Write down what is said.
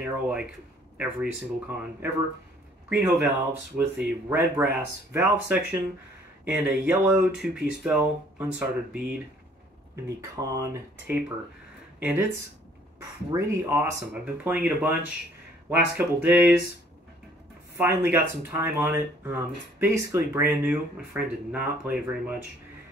Narrow like every single Conn ever. Greenhoe valves with the red brass valve section and a yellow two-piece bell, unsoldered bead, in the Conn taper. And it's pretty awesome. I've been playing it a bunch last couple days. Finally got some time on it. It's basically brand new. My friend did not play it very much.